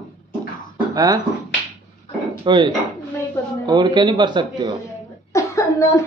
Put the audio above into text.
हैं? ओए। नहीं पढ़ने। उड़ के नहीं पढ़ सकते हो? ना।